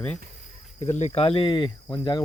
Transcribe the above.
ಇದರಲ್ಲಿ ಖಾಲಿ ಒಂದು ಜಾಗ.